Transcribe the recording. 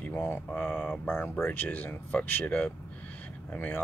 You won't burn bridges and fuck shit up. I mean,